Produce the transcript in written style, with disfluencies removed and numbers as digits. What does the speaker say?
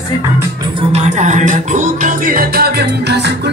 నువ్వు మాట్లాడకు కౌగిల కావ్యం రాసుకు.